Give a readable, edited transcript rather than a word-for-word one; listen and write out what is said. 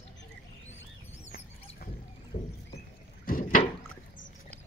(no speech)